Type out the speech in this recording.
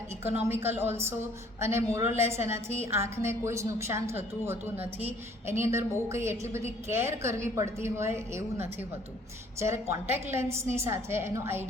Economical also અને મોરલેસ એનાથી આંખને કોઈ જ નુકસાન થતું હોતું નથી. એની અંદર બહુ કંઈ એટલી બધી કેર કરવી પડતી હોય એવું નથી હોતું. જ્યારે કોન્ટેક્ટ લેન્સની સાથે એનો.